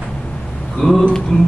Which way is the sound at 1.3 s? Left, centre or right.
Left.